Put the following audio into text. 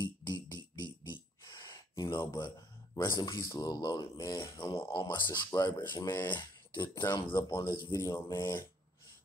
Deep, deep, deep, deep, deep. You know, but rest in peace to Lil Loaded, man. I want all my subscribers, man, to thumbs up on this video, man.